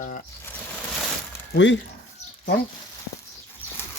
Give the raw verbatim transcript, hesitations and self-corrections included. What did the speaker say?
ปุ๋ยสอง